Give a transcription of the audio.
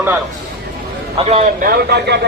ఉన్నారు. అక్కడ నేల.